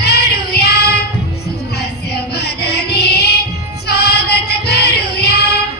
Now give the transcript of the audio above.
करूया, सुहास्य वदने स्वागत करूया.